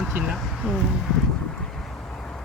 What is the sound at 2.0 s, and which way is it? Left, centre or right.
Vehicle, left.